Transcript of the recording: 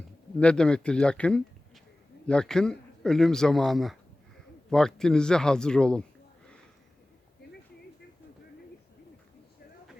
Ne demektir yakın? Yakın ölüm zamanı. Vaktinize hazır olun.